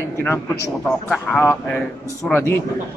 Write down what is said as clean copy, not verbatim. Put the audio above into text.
يمكن أنا ما كنتش متوقعها بالصورة دي.